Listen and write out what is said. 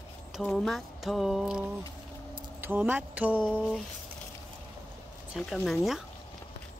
토마토, 토마토. 잠깐만요.